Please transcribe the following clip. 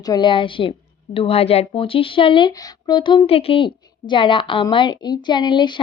চলে আসে। 2025 সালের প্রথম থেকেই যারা আমার এই চ্যানেলের।